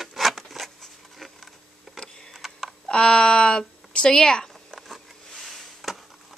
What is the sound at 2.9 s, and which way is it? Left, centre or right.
Speech, left.